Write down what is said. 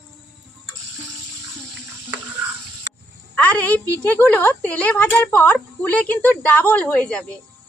আর এই পিঠেগুলো তেলে ভাজার পর ফুলে কিন্তু ডাবল হয়ে যাবে।